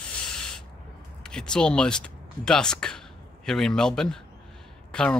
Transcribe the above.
It's almost dusk here in Melbourne. Currently